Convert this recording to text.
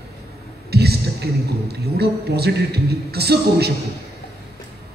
30 टक्क्यांनी ग्रोथ, एवढं positive thinking कसं करू शकतो?